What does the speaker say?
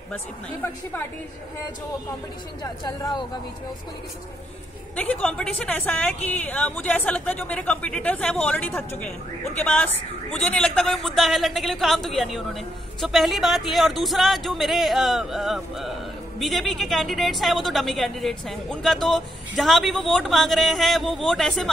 बस इतना ही। विपक्षी पार्टी है जो कंपटीशन चल रहा होगा बीच में, उसको लेकर कुछ? देखिए, कंपटीशन ऐसा है कि मुझे ऐसा लगता है जो मेरे कॉम्पिटिटर्स हैं वो ऑलरेडी थक चुके हैं, उनके पास मुझे नहीं लगता कोई मुद्दा है लड़ने के लिए, काम तो किया नहीं उन्होंने। सो पहली बात ये, और दूसरा जो मेरे बीजेपी के कैंडिडेट्स हैं वो तो डमी कैंडिडेट्स हैं, उनका तो जहां भी वो वोट मांग रहे हैं वो वोट ऐसे।